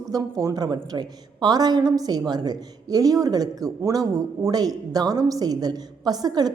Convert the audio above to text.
போன்றவற்றை பாராயணம் செய்வார்கள். எளியோர்களுக்கு உணவு, உடை தானம் செய்தல், பசுக்களுக்கு.